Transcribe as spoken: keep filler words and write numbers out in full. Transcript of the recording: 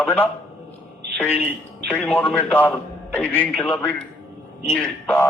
যাবে না। সেই সেই মর্মে তার এই ঋণ খেলাপির ইয়ে তার।